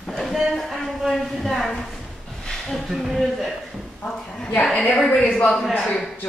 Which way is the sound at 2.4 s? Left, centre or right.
Centre.